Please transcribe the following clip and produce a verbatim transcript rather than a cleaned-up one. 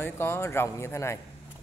Mới có rồng như thế này.